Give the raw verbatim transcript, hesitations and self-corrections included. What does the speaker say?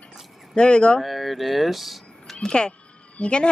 There you go. There it is. Okay. You can